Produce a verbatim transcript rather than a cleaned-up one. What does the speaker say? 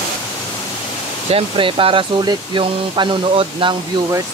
Siyempre, para sulit yung panunood ng viewers.